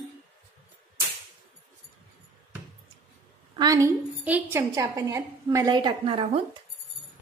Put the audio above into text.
आणि 1 चमचा आपण यात मलाई टाकणार आहोत.